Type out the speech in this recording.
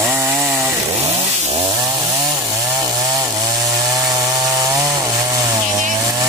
(no speech)